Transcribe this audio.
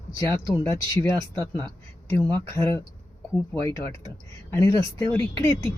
ज्या तोंडात शिव्या असतात ना, तेव्हा खरं खूप वाईट वाटतं. आणि रस्त्यावर इकडे तिकडे.